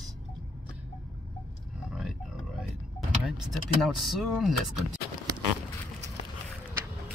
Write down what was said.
All right, stepping out soon. Let's continue.